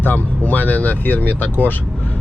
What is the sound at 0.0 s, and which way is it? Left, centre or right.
Speech, left.